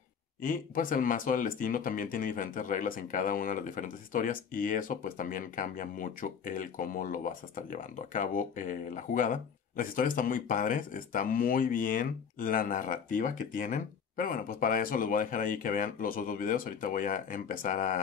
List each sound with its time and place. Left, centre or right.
0.4 s speech: left